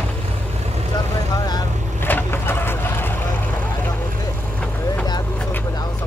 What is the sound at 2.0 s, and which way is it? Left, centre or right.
Vehicle, left.